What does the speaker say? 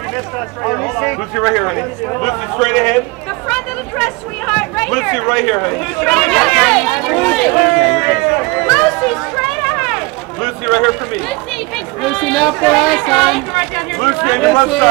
Lucy, right here, honey. Lucy, straight ahead. The front of the dress, sweetheart, right here. Lucy, right here, honey. Straight ahead. Lucy, straight ahead. Lucy, right here for me. Lucy, big smile. Lucy, now for us, hon. Lucy, on your left side.